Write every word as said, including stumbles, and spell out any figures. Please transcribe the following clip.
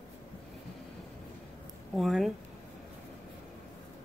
One.